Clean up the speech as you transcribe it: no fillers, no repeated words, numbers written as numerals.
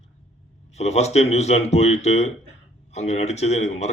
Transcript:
For the first time New Zealand போயிட்டு அங்கே நடித்தது எனக்கு மறக்க.